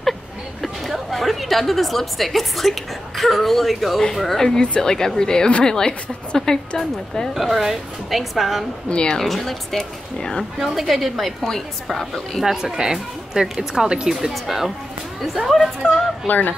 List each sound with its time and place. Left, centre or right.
0.6 s a woman's voice: centre
4.6 s speech: centre
7.3 s a woman's voice: centre
8.8 s a woman's voice: left
9.2 s speech: centre
10.6 s a woman's voice: centre
12.1 s a woman's voice: centre
12.7 s a woman's voice: centre
16.3 s speech: left